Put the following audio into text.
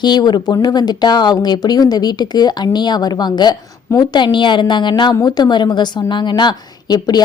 ஒரு பொண்ணு வந்துட்டா அவங்க எப்படியும் இந்த வீட்டுக்கு அண்ணியா வருவாங்க. மூத்த அண்ணியா இருந்தாங்கன்னா மூத்த மருமக சொன்னாங்கன்னா எப்படி.